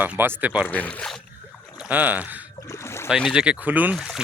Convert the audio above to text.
বাঁচতে পারবেন। হ্যাঁ, তাই নিজেকে খুলুন।